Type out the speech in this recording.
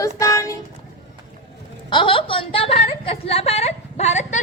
हिंदुस्तानी. अहो, कोणता भारत, कसला भारत? भारत तर.